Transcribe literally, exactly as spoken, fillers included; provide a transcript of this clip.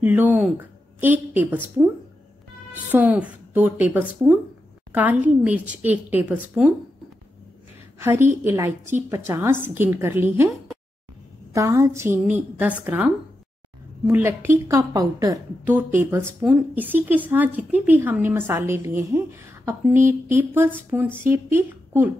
लौंग एक टेबलस्पून, सौंफ दो टेबलस्पून, काली मिर्च एक टेबलस्पून, हरी इलायची पचास गिन कर ली है, दालचीनी दस ग्राम, मुलट्ठी का पाउडर दो टेबलस्पून। इसी के साथ जितने भी हमने मसाले लिए हैं अपने टेबलस्पून से बिल्कुल।